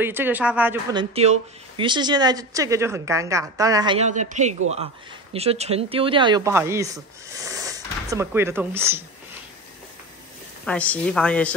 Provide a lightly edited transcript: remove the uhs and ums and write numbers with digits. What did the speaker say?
以这个沙发就不能丢。于是现在这个就很尴尬，当然还要再配过啊。你说纯丢掉又不好意思，这么贵的东西。啊，洗衣房也是。